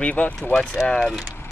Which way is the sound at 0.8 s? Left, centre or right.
Centre.